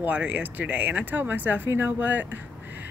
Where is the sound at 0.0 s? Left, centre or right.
Right.